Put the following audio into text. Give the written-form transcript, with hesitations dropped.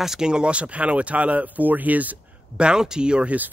Asking Allah subhanahu wa ta'ala for his bounty or his